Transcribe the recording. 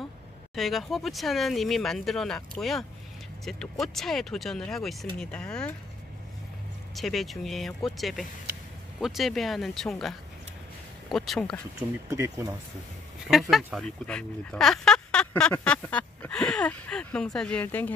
저희가 허브차는 이미 만들어 놨고요. 이제 또 꽃차에 도전을 하고 있습니다. 재배 중이에요. 꽃재배. 꽃재배하는 총각. 꽃총각. 좀 이쁘게 입고 나왔어요. 평소엔 잘 입고 다닙니다. 농사 지을 땐.